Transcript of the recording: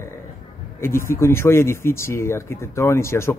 con i suoi edifici architettonici, la sua